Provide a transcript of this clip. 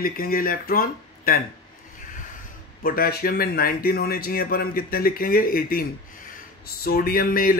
लिखेंगे electron? 10। Potassium में 19 होने चाहिए, पर हम कितने लिखेंगे? 18। सोडियम में।